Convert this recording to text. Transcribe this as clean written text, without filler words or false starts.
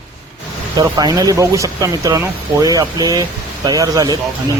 तर फायनली बघू शकता मित्रांनो, पोहे आपले तयार झालेत आणि.